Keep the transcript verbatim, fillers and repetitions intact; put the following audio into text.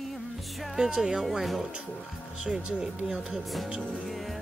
因为这里要外露出来，所以这个一定要特别注意。